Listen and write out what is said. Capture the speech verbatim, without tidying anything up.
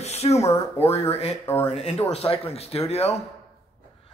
Consumer or your or an indoor cycling studio,